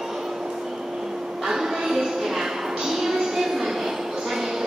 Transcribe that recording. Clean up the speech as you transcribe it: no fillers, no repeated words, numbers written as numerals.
危ないですから黄色い線までお下がり。